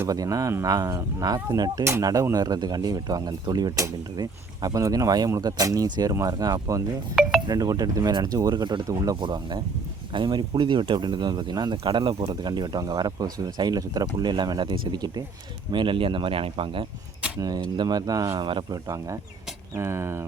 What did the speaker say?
பார்த்திங்கன்னா நாற்று நட்டு நடவு நடுறதுக்காண்டி வெட்டுவாங்க அந்த தொழி வெட்டு அப்படின்றது. அப்போ வந்து பார்த்திங்கன்னா வயல் முழுக்க தண்ணியும் சேருமா இருக்கும். அப்போ வந்து 2 கொட்டை எடுத்து மேலே அணைச்சி ஒரு கட்டை எடுத்து உள்ளே போடுவாங்க. அதே மாதிரி புழுதி வெட்டு அப்படின்றது வந்து பார்த்திங்கன்னா அந்த கடலை போடுறதுக்காண்டி வெட்டுவாங்க. வரப்பு சைடில் சுற்றுற புல் எல்லாமே எல்லாத்தையும் செதுக்கிட்டு மேலே அள்ளி அந்த மாதிரி அணைப்பாங்க. இந்த மாதிரி தான் வரப்பு வெட்டுவாங்க.